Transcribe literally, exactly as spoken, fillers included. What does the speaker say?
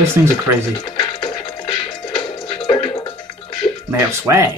Those things are crazy. They have swag.